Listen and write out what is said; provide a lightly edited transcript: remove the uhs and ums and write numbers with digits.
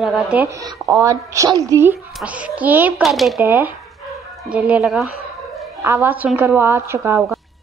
लगाते हैं और जल्दी एस्केप कर देते हैं। जल्दी लगा, आवाज़ सुनकर वो आ चुका होगा।